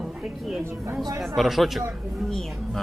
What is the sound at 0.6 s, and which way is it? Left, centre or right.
Speech, right.